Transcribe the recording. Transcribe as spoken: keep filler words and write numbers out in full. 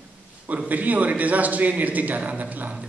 ஒரு பெரிய ஒரு டிசாஸ்டரே நிறுத்திட்டார் அந்த இடத்துல வந்து.